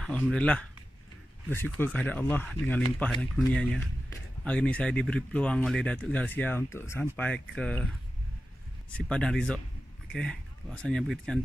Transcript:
Alhamdulillah, bersyukur kepada Allah dengan limpah dan kurnianya. Hari ini saya diberi peluang oleh Datuk Garcia untuk sampai ke Sipadan Resort. Okey, kawasannya begitu cantik.